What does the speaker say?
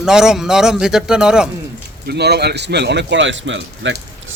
নরম নরম, ভিতরটা নরম। নরম আর স্মেল অনেক কড়া স্মেল, লাইক।